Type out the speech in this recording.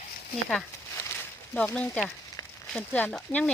นี่ค่ะ ดอกหนึ่งจ้ะ เพื่อนๆ ยัง